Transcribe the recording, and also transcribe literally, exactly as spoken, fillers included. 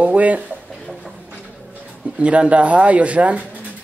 Wowe Nyirandahayo Jeanne.